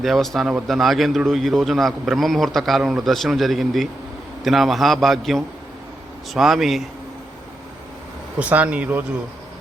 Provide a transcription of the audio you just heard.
దేవస్థానం వద్ద నాగేంద్రుడు ఈరోజు నాకు బ్రహ్మముహూర్త కాలంలో దర్శనం జరిగింది. ఇది నా మహాభాగ్యం. స్వామి కుశాన్ని ఈరోజు.